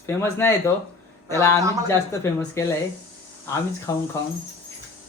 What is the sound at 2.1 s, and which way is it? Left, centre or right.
Speech, centre.